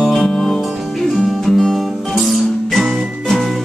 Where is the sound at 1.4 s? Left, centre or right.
Centre.